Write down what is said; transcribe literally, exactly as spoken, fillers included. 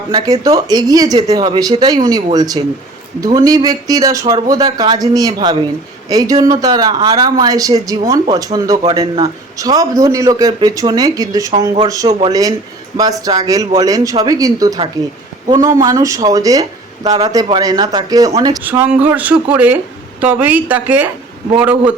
আপনাকে তো এগিয়ে যেতে হবে, সেটাই উনি বলছেন। ধনী ব্যক্তিরা সর্বদা কাজ নিয়ে ভাবেন, এই জন্য তারা আরাম আয়েসের জীবন পছন্দ করেন না। সব ধনী লোকের পেছনে কিন্তু সংঘর্ষ বলেন বা স্ট্রাগেল বলেন, সবই কিন্তু থাকে। কোনো মানুষ সহজে দাঁড়াতে পারে না, তাকে অনেক সংঘর্ষ করে তবেই তাকে বড় হতে।